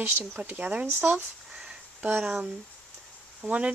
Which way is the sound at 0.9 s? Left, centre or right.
Right.